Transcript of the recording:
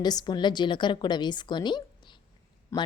2 స్పూన్ల జీలకర్ర కూడా వేసుకొని.